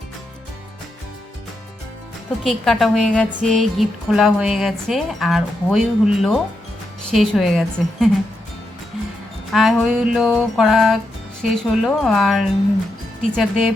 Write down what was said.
তো কেক কাটা হয়ে গেছে, গিফট খোলা হয়ে গেছে, আর হই হুল্লো শেষ হয়ে গেছে। আর হই হুল্লো করা শেষ হলো। আর টিচারদের।